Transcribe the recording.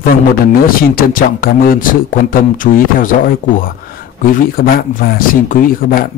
Vâng, một lần nữa xin trân trọng cảm ơn sự quan tâm chú ý theo dõi của quý vị các bạn và xin quý vị các bạn.